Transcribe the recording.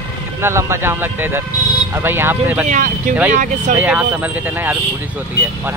कितना लंबा जाम लगता है इधर। और भाई यहाँ पे क्योंकि यहाँ के सड़कें यहाँ संभल के चलना है, यहाँ पे पुलिस होती है और।